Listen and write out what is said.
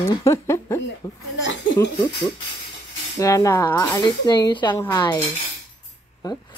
Yan na, aalis na yung Shanghai. Huh?